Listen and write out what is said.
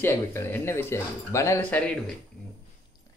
ಆಗ್ಬೇಕಲ್ಲ, ಎಣ್ಣೆ ಬಿಸಿ ಆಗಬೇಕು, ಬಣ ಎಲ್ಲ ಸರಿ ಇಡಬೇಕು ನೀವು.